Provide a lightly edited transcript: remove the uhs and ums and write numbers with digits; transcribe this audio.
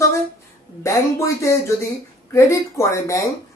হবে। ব্যাংক বইতে যদি ক্রেডিট করে ব্যাংক,